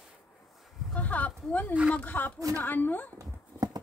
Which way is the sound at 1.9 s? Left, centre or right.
Left.